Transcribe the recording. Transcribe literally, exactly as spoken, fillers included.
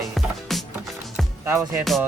Tapos ito,